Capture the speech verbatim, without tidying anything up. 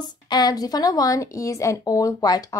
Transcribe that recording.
And the final one is an all white.